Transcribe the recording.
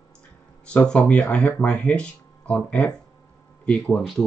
So from here I have my h on f equal to